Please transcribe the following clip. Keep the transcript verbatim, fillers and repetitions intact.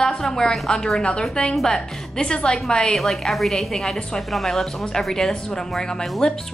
That's what I'm wearing under another thing, but this is like my like everyday thing. I just swipe it on my lips almost every day. This is what I'm wearing on my lips.